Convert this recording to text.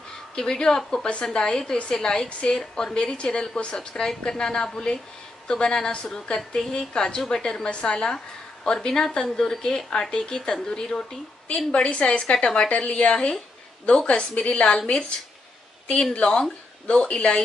कि वीडियो आपको पसंद आए तो इसे लाइक, शेयर और मेरे चैनल को सब्सक्राइब करना ना भूलें। तो बनाना शुरू करते हैं काजू बटर मसाला और बिना तंदूर के आटे की तंदूरी रोटी। 3 बड़ी साइज का टमाटर लिया है, 2 कश्मीरी लाल मिर्च, 3 लौंग, 2 इलायची।